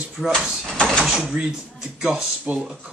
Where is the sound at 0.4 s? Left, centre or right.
Centre.